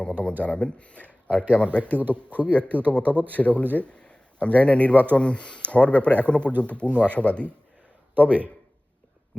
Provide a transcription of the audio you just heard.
মতামত জানাবেন। আরেকটি আমার ব্যক্তিগত, খুবই ব্যক্তিগত মতামত, সেটা হলো যে আমি জানি না নির্বাচন হওয়ার ব্যাপারে এখনও পর্যন্ত পূর্ণ আশাবাদী, তবে।